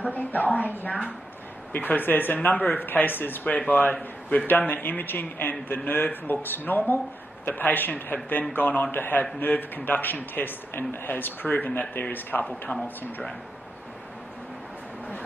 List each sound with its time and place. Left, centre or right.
0.1 s a woman's voice: left